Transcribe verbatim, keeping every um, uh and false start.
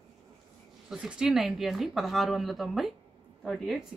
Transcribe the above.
So sixteen ninety అండి, పదహారు వందల తొంభై, థర్టీ ఎయిట్.